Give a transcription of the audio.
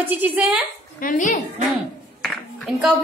अच्छी चीजें हैं। इनका।